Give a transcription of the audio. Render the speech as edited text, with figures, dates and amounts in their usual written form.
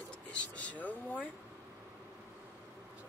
Dat is zo mooi.